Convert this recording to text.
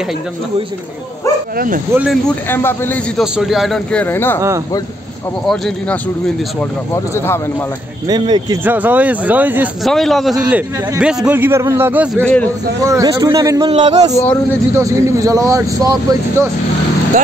देखाइन्छ ल। Golden boot एम्बापेले जितोस् Soaltee, I don't care होइन, बट अब Argentina should win this World Cup। अरू चाहिँ थाहा भएन मलाई। मेमे कि सबै सबै सबै लगोस् उसले, बेस्ट गोलकिपर पनि लगोस्, बेस्ट टुर्नामेन्ट पनि लगोस्, अरूले जितोस्, इन्डिभिजुअल अवार्ड सबै जितोस्।